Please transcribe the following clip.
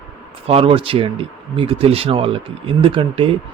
Forward చేయండి మీకు తెలిసిన వాళ్ళకి. ఎందుకంటే